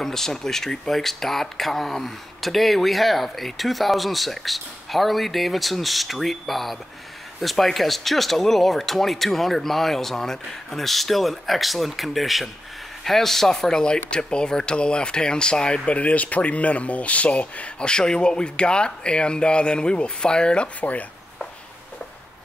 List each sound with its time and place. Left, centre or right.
0.0 s speech: centre; by 21.0 s left